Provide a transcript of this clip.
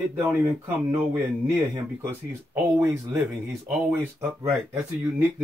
It don't even come nowhere near him because he's always living. He's always upright. That's the uniqueness.